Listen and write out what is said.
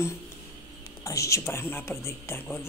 A gente vai arrumar para deitar agora.